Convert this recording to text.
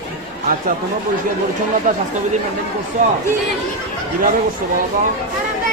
আচ্ছা, তোমরা পরিষ্কার পরিচ্ছন্নতা, স্বাস্থ্যবিধি মেনটেন করছো? কিভাবে করছো বলো তো?